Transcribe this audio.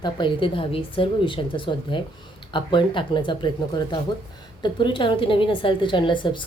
पहिली ते दहावी सर्व विषयांचा स्वाध्याय आपण टाकण्याचा प्रयत्न करत आहोत. तत्पूर्वी चॅनलवरती नवीन असाल तर चॅनलला सबस्क्राईब.